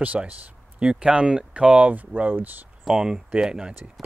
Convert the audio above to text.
Precise. You can carve roads on the 890.